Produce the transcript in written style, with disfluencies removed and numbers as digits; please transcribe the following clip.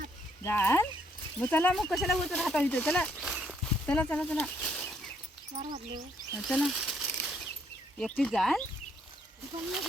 जाल मग चला, मग कशाला होत राहता इथे? चला चला चला चला. 4 वाजले. हा, चला, एकटीच जाल.